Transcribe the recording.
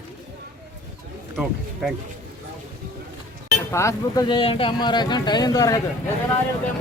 Okay, thank you. Passbook చేయాలంటే అమ్మారు time దొరకదు.